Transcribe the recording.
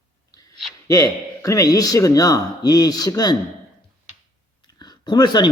예, 그러면 이 식은요. 이 식은 포물선입니다.